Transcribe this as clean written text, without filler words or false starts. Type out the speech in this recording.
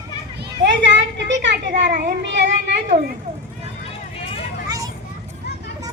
हे झाड किती काटेदार आहे, मी याला नाही तोडणार.